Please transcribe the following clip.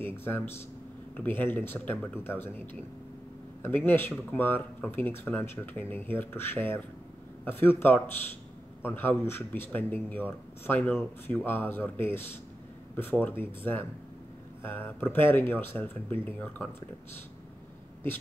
Exams to be held in September 2018. I'm Vignesh Shivakumar from Phoenix Financial Training, here to share a few thoughts on how you should be spending your final few hours or days before the exam, preparing yourself and building your confidence. These